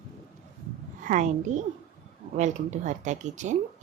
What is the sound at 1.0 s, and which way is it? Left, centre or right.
A woman's voice, right.